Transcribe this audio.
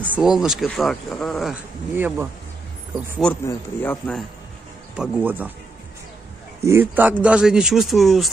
Солнышко так, небо, комфортная, приятная погода. И так даже не чувствую.